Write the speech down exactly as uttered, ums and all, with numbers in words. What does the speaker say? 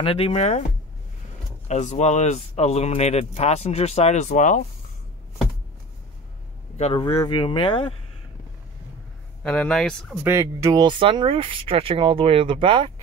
Vanity mirror, as well as illuminated passenger side as well. Got a rear view mirror and a nice big dual sunroof stretching all the way to the back.